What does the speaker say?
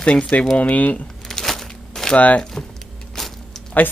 Things they won't eat. But I